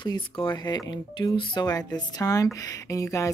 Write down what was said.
Please go ahead and do so at this time. And you guys,